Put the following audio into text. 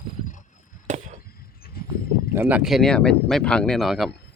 น้ำหนักแค่นี้ไม่พังแน่นอนครับ